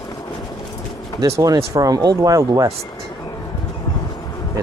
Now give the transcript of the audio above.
This one is from Old Wild West.